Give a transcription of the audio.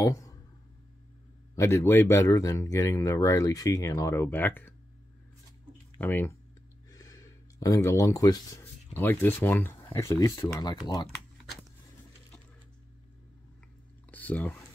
I did way better than getting the Riley Sheahan auto back. I mean, I think the Lundqvist, I like this one. Actually, these two I like a lot. So.